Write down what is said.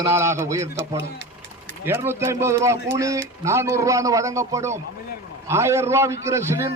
நாளாக உயர்த்தப்படும். 250 ரூபாய் கூலி 400 ரூபான்னு வழங்கப்படும். 1000 ரூபாய் விற்கிற சிலிண்டர்.